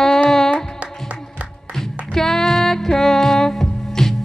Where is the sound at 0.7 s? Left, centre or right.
Right.